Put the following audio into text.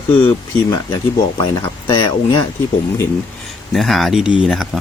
คือพิมพ์อะอย่างที่บอกไปนะครับ แต่องค์เนี้ยที่ผมเห็นเนื้อหาดีๆนะครับเนาะ